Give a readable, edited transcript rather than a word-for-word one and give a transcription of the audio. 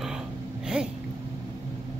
Hey.